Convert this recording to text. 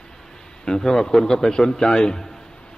เพราะว่าคนก็ไปสนใจ